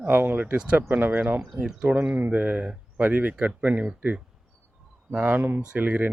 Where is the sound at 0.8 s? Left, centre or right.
Right.